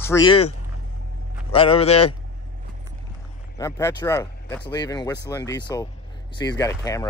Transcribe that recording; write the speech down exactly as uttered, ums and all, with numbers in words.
For you, right over there. That Petro, that's leaving whistling diesel. You see he's got a camera.